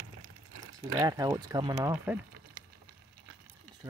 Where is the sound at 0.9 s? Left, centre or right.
Centre.